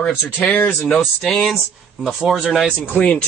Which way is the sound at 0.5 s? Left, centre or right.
Left.